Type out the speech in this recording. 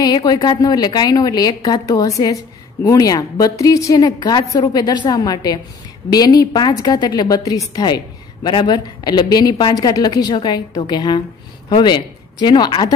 એ કોઈ ઘાત ન હોય એટલે કાંઈ ન હોય, એટલે એક ઘાત તો હશે જ. ગુણ્યા 32 છે ને ઘાત સ્વરૂપે દર્શાવવા માટે 2ની 5 ઘાત એટલે 32 થાય, બરાબર? એટલે 2ની 5 ઘાત લખી શકાય, તો કે હા. હવે જેનો આધાર